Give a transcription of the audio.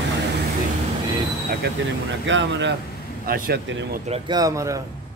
Sí, acá tenemos una cámara, allá tenemos otra cámara.